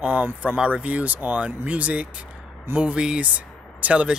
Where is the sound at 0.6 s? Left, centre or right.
Right.